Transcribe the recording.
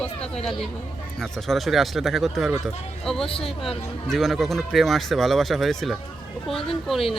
ব্যবস্থা করে দিব। আচ্ছা, সরাসরি আসলে দেখা করতে পারবে তো? অবশ্যই পারবো। জীবনে কখনো প্রেম আসছে, ভালোবাসা হয়েছিল? কোনোদিন করি।